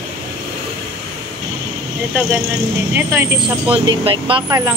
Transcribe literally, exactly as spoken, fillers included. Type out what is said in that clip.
Ito, ganun din. Ito, hindi siya folding bike. Baka lang.